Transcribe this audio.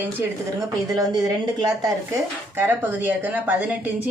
Inch எடுத்துக்கிறோங்க. இப்போ இதில் வந்து இது ரெண்டு கிளாத்தாக இருக்குது, கரை பகுதியாக இருக்குன்னா 18 இன்ச்சு.